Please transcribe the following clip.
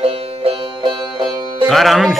Qaranın.